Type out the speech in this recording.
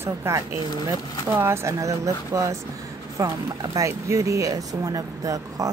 Also got a lip gloss, another lip gloss from Bite Beauty. It's one of the